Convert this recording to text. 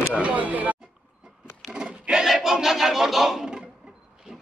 Que le pongan al bordón.